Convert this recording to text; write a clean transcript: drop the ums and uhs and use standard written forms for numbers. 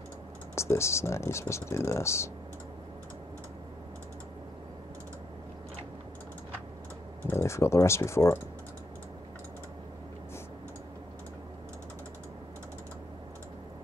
It's this, isn't it? You're supposed to do this. Nearly forgot the recipe for it.